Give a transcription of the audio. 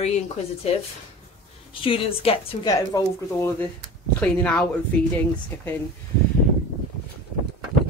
Very inquisitive. Students get to get involved with all of the cleaning out and feeding, skipping.